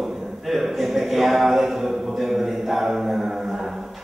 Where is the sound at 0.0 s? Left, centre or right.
Centre.